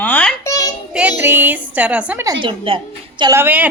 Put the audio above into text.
33. સરસ હો બેટા, જોરદાર. ચલો હવે.